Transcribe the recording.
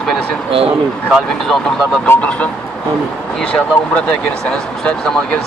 Eylesin. Amin. Kalbimizi o nurlarla doldursun. Amin. İnşallah Umre'de gelirseniz, müsait bir zaman gelirseniz.